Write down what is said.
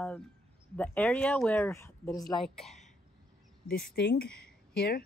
The area where there is like this thing here.